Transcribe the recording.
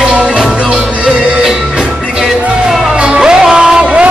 Over.